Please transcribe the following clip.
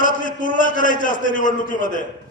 तुलना करायची असते निवडणुकीमध्ये.